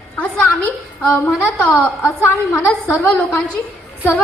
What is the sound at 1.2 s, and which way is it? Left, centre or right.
A woman's voice, left.